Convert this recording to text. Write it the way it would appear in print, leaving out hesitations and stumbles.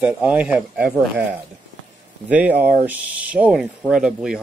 That I have ever had. They are so incredibly